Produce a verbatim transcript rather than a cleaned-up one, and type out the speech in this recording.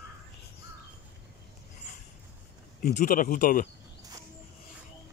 জুতাটা খুলতে হবে।